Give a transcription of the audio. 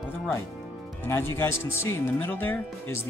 or the right. And as you guys can see in the middle there is the